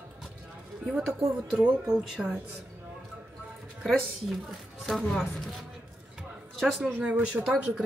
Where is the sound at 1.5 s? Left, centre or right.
Right.